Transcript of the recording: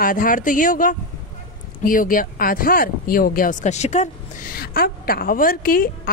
आधार तो ये होगा, ये हो गया आधार, ये हो गया उसका शिखर। अब टावर के